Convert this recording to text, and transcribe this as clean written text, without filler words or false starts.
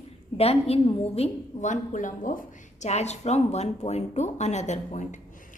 Done in moving 1 coulomb of charge from one point to another point.